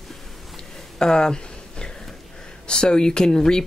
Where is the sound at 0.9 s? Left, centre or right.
Centre.